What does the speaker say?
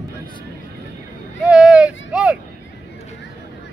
Rêz.